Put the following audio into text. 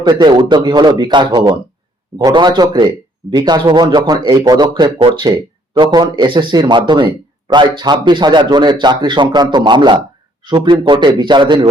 পেতে উদ্যোগী হল বিকাশ ভবন। ঘটনাচক্রে বিকাশ ভবন যখন এই পদক্ষেপ করছে, তখন এসএসসির মাধ্যমে প্রায় 26,000 জনের চাকরি সংক্রান্ত মামলা সুপ্রিম কোর্টে বিচারাধীন।